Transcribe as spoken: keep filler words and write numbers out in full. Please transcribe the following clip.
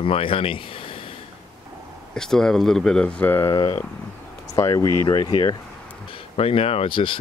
My honey. I still have a little bit of uh, fireweed right here. Right now it's just